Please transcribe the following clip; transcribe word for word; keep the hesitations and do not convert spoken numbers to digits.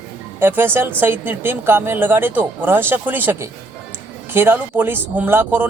FSL સહિતની team કામે લગાડે તો રહસ્ય ખુલી શકે. ખેરાલુ પોલીસ હુમલાખોરો.